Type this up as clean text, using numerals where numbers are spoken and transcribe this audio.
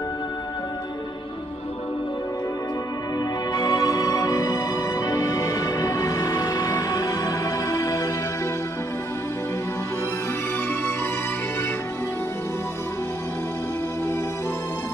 (no speech)